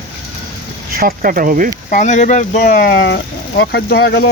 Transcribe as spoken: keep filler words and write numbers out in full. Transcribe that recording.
সাত কাটা হবে। পানের এবার দ- অখাদ্য হয়ে গেল।